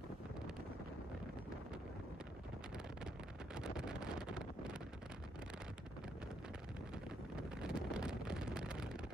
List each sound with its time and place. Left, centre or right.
3.5 s wind noise: centre
7.3 s wind noise: centre